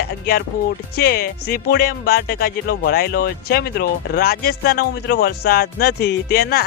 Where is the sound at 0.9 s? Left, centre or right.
Left.